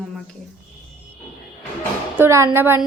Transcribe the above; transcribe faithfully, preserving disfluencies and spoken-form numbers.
আমাকে। তো রান্না বান্না।